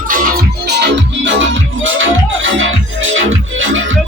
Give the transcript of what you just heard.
(no speech)